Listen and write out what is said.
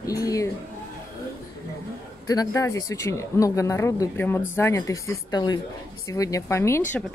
И вот иногда здесь очень много народу, прям вот заняты все столы. Сегодня поменьше, потому